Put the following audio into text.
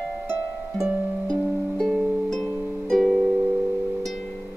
(no speech)